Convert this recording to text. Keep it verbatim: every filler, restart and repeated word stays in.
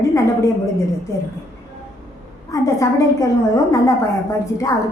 நல்லபடியாக முடிஞ்சது தேர்வு. அந்த சபடேல்கர் நல்லா ப படிச்சுட்டு அவர்.